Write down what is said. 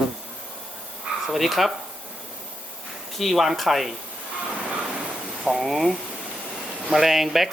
สวัสดีครับ ที่วางไข่ ของ แมลงแบ็ค